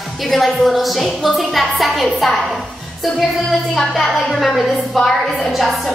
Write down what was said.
Give your legs a little shake. We'll take that second side. So carefully lifting up that leg. Remember, this bar is adjustable.